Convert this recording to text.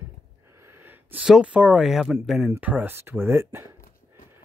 So far, I haven't been impressed with it.